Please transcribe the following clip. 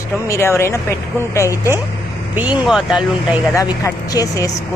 మీరు ఎవరైనా పెట్టుకుంటే అయితే బియ్యం గోతాలు ఉంటాయి కదా, అవి కట్ చేసేసుకుని.